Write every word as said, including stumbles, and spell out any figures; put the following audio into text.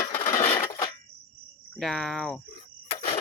ดาว